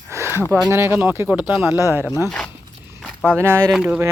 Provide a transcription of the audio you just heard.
അപ്പോൾ അങ്ങനെയൊക്കെ നോക്കി കൊടുത്താൽ നല്ലതായിരുന്നു. 10,000 രൂപ.